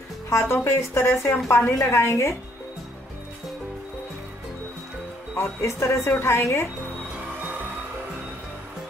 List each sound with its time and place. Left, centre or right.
0.3 s speech: left
5.4 s speech: left